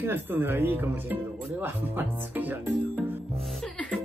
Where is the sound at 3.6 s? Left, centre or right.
Centre.